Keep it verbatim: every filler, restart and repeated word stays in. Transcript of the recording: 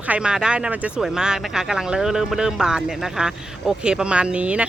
ใครมาได้นะมันจะสวยมากนะคะกำลังเริ่มเริ่มเริ่มบานเนี่ยนะคะ โอเคประมาณนี้นะคะ